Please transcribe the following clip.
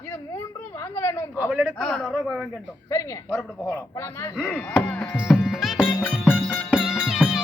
இது மூன்றும் வாங்க வேண்டும். அவளிடத்தில் நான் வர வேண்டும். சரிங்க. புறப்பட்டு போகலாம். போலாமா?